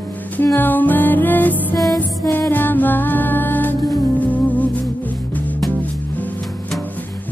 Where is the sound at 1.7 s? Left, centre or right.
Left.